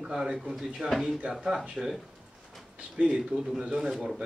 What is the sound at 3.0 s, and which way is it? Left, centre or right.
Speech, right.